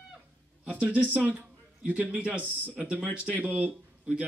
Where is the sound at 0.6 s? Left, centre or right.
Right.